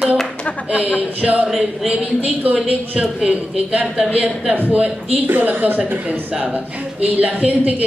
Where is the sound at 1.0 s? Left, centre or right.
Right.